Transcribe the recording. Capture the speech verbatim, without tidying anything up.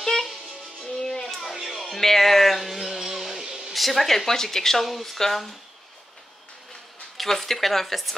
Mais euh, je sais pas à quel point j'ai quelque chose comme qui va fitter pour être dans un festival.